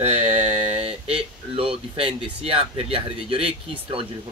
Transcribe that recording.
E lo difende sia per gli acari degli orecchi, strongili.